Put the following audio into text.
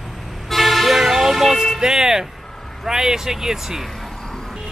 We are almost there. প্রায় এসে গিয়েছি।